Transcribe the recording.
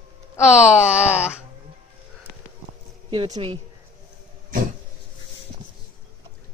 Aww. Give it to me.